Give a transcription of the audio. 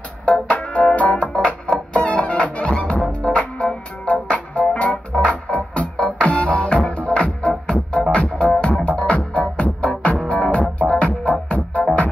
(no speech)